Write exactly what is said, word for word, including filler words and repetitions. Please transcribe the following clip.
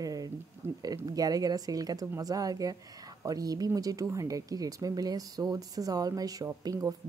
ग्यारह ग्यारह सेल का तो मज़ा आ गया। और ये भी मुझे टू हंड्रेड की रेट्स में मिले। So this is all my shopping of।